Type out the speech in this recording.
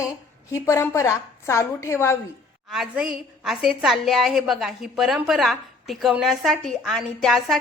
ही परंपरा चालू ठेवावी. आजही असे चालले आहे बघा. ही परंपरा टिकवण्यासाठी आणि त्यासाठी.